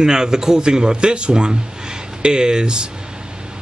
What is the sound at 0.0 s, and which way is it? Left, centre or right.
Speech, right.